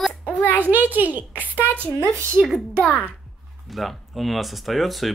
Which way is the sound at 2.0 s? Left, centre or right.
Right.